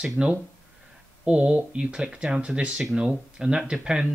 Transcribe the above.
Signal, or you click down to this signal, and that depends.